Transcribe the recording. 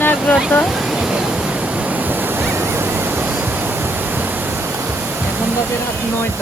গ্রত। এখন বাজে রাত 9টা।